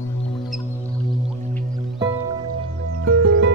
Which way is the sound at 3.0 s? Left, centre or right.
Right.